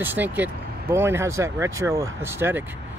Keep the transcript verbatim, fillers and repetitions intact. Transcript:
Just think it bowling has that retro aesthetic.